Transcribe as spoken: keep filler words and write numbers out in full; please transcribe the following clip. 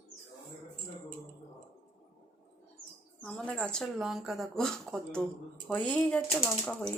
আমাদের গাছের লঙ্কা দেখো কত হয়েই যাচ্ছে, লঙ্কা হয়েই।